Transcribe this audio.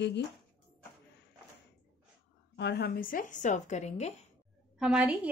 और हम इसे सर्व करेंगे। हमारी।